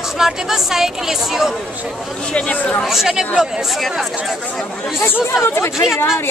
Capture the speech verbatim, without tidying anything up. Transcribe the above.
ხმარდება საეკლესიო მშენებლობებში. ზუსტად.